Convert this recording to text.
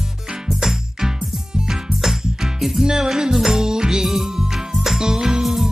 It's never in the mood, yeah.